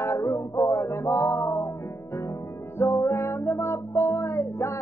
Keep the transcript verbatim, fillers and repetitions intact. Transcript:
Room for them all. So round 'em up, boys. I